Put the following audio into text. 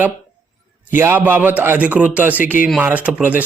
याबाबत अधिकृत अशी की महाराष्ट्र प्रदेश.